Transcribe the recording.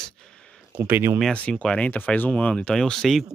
Com pneu 165/40 faz um ano. Então eu sei.